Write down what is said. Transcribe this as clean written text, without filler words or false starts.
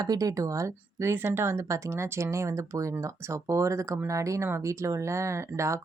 Happy day to all. ரீசெண்டாக வந்து பார்த்திங்கன்னா சென்னை வந்து போயிருந்தோம். ஸோ போகிறதுக்கு முன்னாடி நம்ம வீட்டில் உள்ள டாக்.